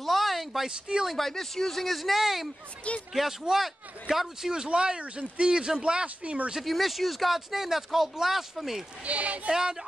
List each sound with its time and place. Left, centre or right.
0.0 s a sound: centre
0.7 s speech: right
1.0 s a man's voice: centre; by 6.0 s right
6.0 s speech: right
6.6 s speech: centre
9.0 s speech: right
9.5 s a man's voice: centre